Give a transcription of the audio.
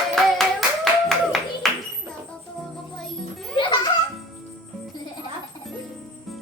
Natatawa ka pa, Angel.